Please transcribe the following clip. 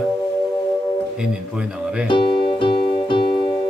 Hei nen pawh inang reng.